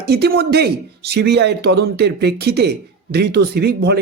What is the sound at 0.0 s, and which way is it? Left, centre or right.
Speech, right.